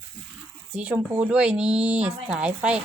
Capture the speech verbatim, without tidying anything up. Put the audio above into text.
สีชมพูด้วยนี่ สายไฟ